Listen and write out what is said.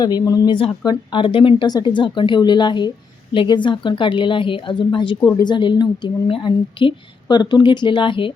म्हणून मी झाकण अर्ध्या मिनटासाठी झाकण ठेवलेलं आहे. लगेच झाकण काढलेलं आहे. अजून भाजी कोरडी झालेली नव्हती म्हणून मी आणखी परतून घेतलेलं आहे.